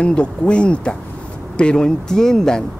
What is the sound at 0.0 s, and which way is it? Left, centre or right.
Speech, centre.